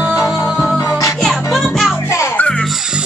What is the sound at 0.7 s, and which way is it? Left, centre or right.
Music, left.